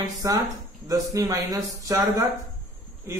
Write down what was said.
7 10ની -4 ઘાત.